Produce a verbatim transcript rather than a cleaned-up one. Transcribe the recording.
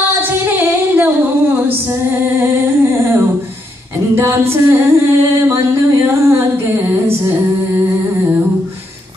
የሌለው ሰው እንዳንተ ማነው ያገዘው?